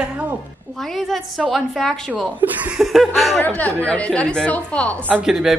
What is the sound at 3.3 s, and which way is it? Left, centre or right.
Speech, left.